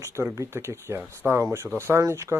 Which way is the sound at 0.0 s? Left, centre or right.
Right.